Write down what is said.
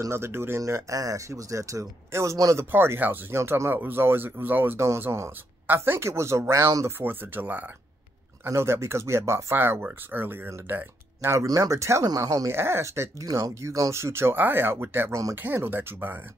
Another dude in there, Ash, he was there too. It was one of the party houses, you know what I'm talking about? It was always going on. I think it was around the 4th of July. I know that because we had bought fireworks earlier in the day. Now, I remember telling my homie Ash that, you know, you gonna shoot your eye out with that Roman candle that you buying.